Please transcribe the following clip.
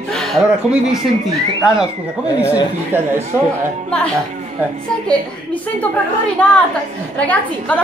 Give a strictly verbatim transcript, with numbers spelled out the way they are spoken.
Allora, come vi sentite? Ah no, scusa, come vi sentite adesso? Eh, Ma eh, eh. sai che mi sento proprio rinata. Ragazzi, vado a